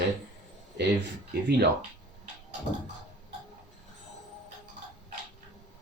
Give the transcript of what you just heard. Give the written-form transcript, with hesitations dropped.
Wilo.